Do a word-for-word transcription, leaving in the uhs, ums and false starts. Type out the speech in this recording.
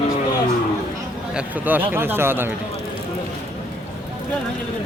একশো দশ কিন্তু চাওয়া দাম এটি।